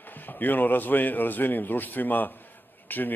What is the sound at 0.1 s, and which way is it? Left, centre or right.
Speech, left.